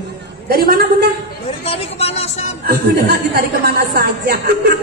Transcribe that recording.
Dari mana, Bunda? Dari tadi kepanasan. Dari tadi kemana saja.